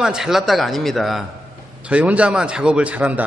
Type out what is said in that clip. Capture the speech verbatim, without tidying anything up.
잘났다가 아닙니다. 저희 혼자만 작업을 잘한다.